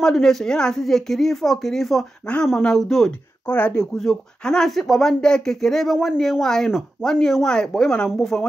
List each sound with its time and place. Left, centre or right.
0.0 s speech: centre
3.4 s speech: centre